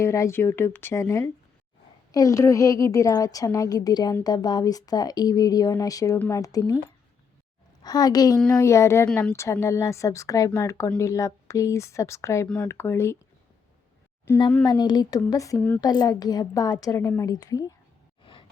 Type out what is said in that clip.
Devaraj YouTube channel. ಎಲ್ಲರೂ ಹೇಗಿದ್ದೀರಾ? ಚೆನ್ನಾಗಿದ್ದೀರಾ ಅಂತ ಭಾವಿಸ್ತಾ ಈ ವಿಡಿಯೋನ ಶುರು ಮಾಡ್ತೀನಿ. ಹಾಗೆ ಇನ್ನೂ ಯಾರ್ಯಾರು ನಮ್ಮ ಚಾನಲ್ನ ಸಬ್ಸ್ಕ್ರೈಬ್ ಮಾಡ್ಕೊಂಡಿಲ್ಲ, ಪ್ಲೀಸ್ ಸಬ್ಸ್ಕ್ರೈಬ್ ಮಾಡ್ಕೊಳ್ಳಿ. ನಮ್ಮ ಮನೇಲಿ ತುಂಬ ಸಿಂಪಲ್ಲಾಗಿ ಹಬ್ಬ ಆಚರಣೆ ಮಾಡಿದ್ವಿ.